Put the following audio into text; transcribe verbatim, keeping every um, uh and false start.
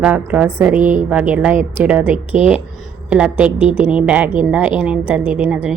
Grocery ಇವಾಗೆಲ್ಲ ಎತ್ತಿಡೋದಕ್ಕೆ ಎಲ್ಲ ತೆಗ್ದಿದ್ದೀನಿ ಬ್ಯಾಗಿಂದ. ಏನೇನು ತಂದಿದ್ದೀನಿ ಅದನ್ನು.